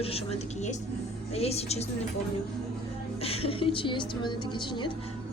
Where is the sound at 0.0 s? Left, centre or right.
Left.